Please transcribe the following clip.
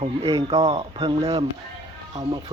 ผมเองก็เพิ่งเริ่ม เอามาฝึก